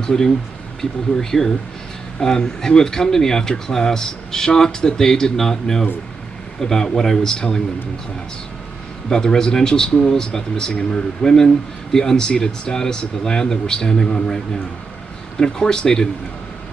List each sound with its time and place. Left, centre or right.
0.0 s speech: centre
9.1 s speech: centre